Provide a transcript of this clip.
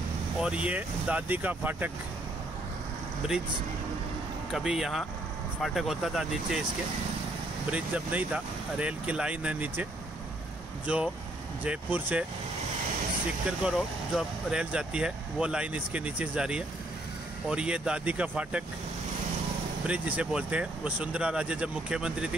और ये दादी का फाटक ब्रिज, कभी यहाँ फाटक होता था नीचे, इसके ब्रिज जब नहीं था, रेल की लाइन है नीचे, जो जयपुर से सीकर को जो रेल जाती है वो लाइन इसके नीचे से जा रही है। और ये दादी का फाटक ब्रिज इसे बोलते हैं। वसुंधरा राजे जब मुख्यमंत्री थी।